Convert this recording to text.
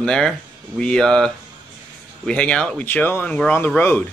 From there, we hang out, we chill, and we're on the road.